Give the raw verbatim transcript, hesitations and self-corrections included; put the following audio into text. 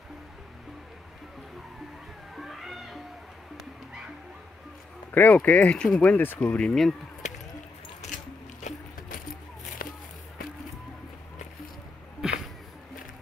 Creo que he hecho un buen descubrimiento.